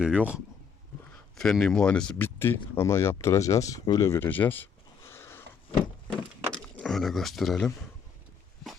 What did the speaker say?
Yok. Fenni muayenesi bitti ama yaptıracağız. Öyle vereceğiz. Öyle gösterelim.